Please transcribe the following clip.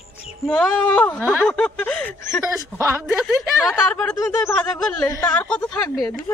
সব দিয়ে দিলে। তারপরে তুমি তো ভাজা করলে, তার কত থাকবে? 200।